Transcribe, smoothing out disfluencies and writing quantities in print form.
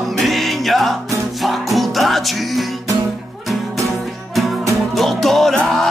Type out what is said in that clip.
Minha faculdade, doutorado.